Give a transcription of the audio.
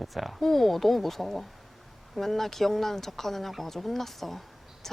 진짜. 어, 너무 무서워. 맨날 기억나는 척 하느냐고 아주 혼났어.